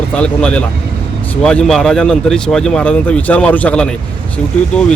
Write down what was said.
चाल करून आलेला. शिवाजी महाराजांनंतरही शिवाजी महाराजांचा विचार मारू शकला नाही. शेवटी तो.